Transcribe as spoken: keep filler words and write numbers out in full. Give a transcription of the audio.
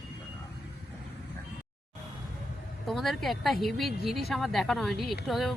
তোমাদেরকে একটা হেভি জিনিস আমার দেখানো হয়নি, একটু আগে।